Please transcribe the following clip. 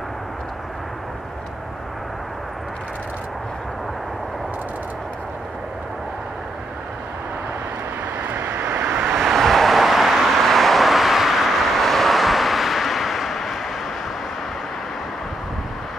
(no speech)